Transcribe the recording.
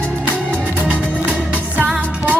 Sampo.